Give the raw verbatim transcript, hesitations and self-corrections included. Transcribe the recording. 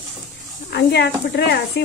ಹಂಗೆ ಹಾಕ್ಬಿಟ್ರೆ ಹಸಿ.